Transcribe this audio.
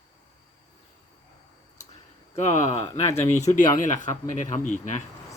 ก็น่าจะมีชุดเดียวนี่แหละครับ ไม่ได้ทำอีกนะ